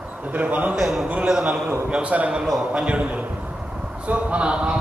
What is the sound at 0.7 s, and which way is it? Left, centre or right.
A man's voice, centre.